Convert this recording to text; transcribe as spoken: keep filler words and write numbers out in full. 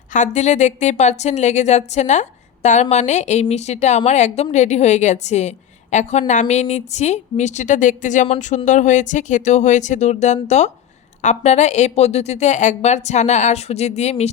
হাত দিলে দেখতেই পাচ্ছেন লেগে যাচ্ছে না, তার মানে এই মিষ্টিটা আমার একদম রেডি হয়ে গেছে। এখন নামিয়ে নিচ্ছি। মিষ্টিটা দেখতে যেমন সুন্দর হয়েছে, খেতেও হয়েছে দুর্দান্ত। আপনারা এই পদ্ধতিতে একবার ছানা আর সুজি দিয়ে মিষ্টি।